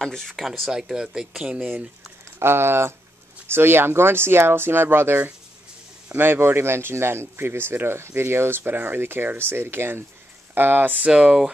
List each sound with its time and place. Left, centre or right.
0.0 s speech: centre
1.6 s speech: right
2.3 s speech: right
11.1 s speech: centre